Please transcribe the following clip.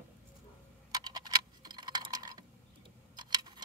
(no speech)